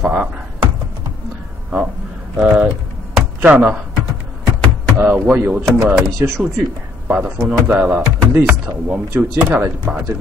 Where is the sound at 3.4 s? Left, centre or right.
Right.